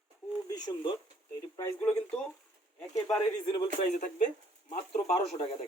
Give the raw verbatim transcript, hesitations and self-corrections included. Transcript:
খুবই সুন্দর। তো এটি প্রাইসগুলো কিন্তু একেবারে রিজনেবল প্রাইসে থাকবে, মাত্র বারোশো টাকা।